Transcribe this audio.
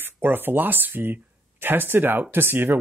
Or a philosophy tested out to see if it